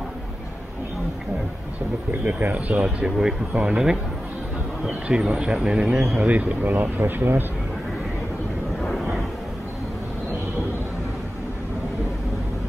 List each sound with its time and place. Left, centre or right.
2.0 s speech: right; by 4.0 s centre
5.0 s speech: centre; by 7.4 s right